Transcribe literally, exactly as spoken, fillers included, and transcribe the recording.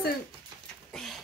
So.